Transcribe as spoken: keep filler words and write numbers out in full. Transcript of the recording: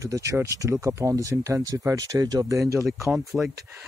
To the church to look upon this intensified stage of the angelic conflict.